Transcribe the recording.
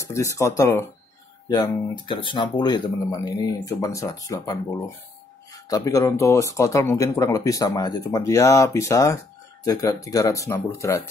Seperti Skotel yang 360 ya teman-teman, ini cuma 180. Tapi kalau untuk Skotel mungkin kurang lebih sama aja, cuma dia bisa 360 derajat.